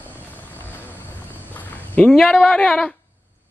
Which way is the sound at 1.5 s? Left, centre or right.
Left.